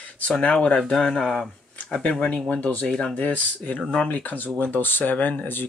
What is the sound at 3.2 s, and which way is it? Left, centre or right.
Speech, left.